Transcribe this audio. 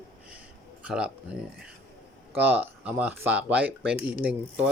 ครับนี่ ก็เอามาฝากไว้เป็นอีกหนึ่งตัว